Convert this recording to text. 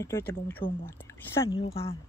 느낄 때 너무 좋은 것 같아요. 비싼 이유가.